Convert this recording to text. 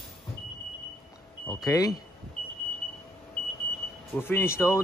Okay, we finished all